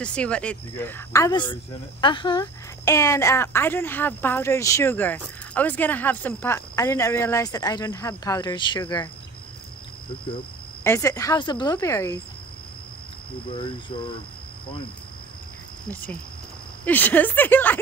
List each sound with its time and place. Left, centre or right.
0.0 s speech: centre
10.8 s speech: centre
13.5 s speech: centre
15.9 s speech: centre